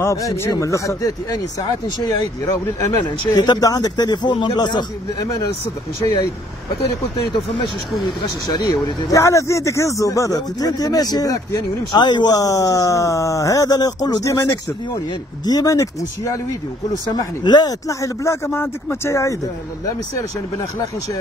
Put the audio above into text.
باش نمشيو من الآخر. حداتي اني ساعات نشيع عيدي، راهو للأمانة نشيع. كي تبدا عندك تليفون من بلاصة. للأمانة للصدق نشيع عيدي، بالتالي قلت اني تو فماش شكون يتغشش عليا ولا على ذيتك هزوا برا انت ماشي يعني ونمشي. أيوه هذا اللي يقول له ديما نكتب، يعني ديما نكتب ونشيع له ايدي ونقول له سامحني. لا تنحي البلاكه ما عندك ما تشيع إيدك. لا ما يصيرش، أنا بن أخلاقي نشيع.